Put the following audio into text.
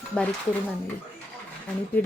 बारीक करून आणली आणि पीठ.